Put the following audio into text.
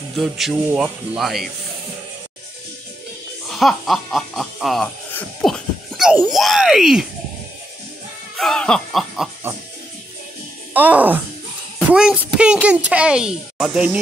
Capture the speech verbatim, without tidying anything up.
The Jewel of Life. Ha ha ha ha ha! No way! Ha ha ha ha! Oh, Prince Pinkente! But they need.